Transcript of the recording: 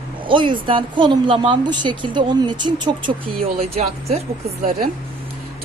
O yüzden konumlaman bu şekilde onun için çok çok iyi olacaktır bu kızların.